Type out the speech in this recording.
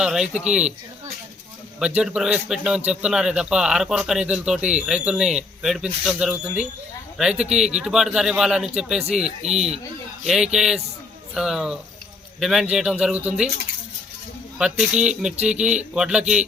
రైతుకి బడ్జెట్ ప్రవేశపెట్టినామని చెప్తున్నారే తప్ప అరకొరక నిధులతోటి రైతుల్ని వేడిపించడం జరుగుతుంది. రైతుకి గిట్టుబాటు ధర ఇవ్వాలని చెప్పేసి ఈ ఏఐకేఎస్ డిమాండ్ చేయడం జరుగుతుంది. పత్తికి, మిర్చికి, వడ్లకి.